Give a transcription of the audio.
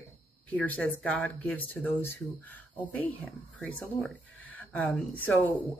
Peter says God gives to those who obey him. Praise the Lord. So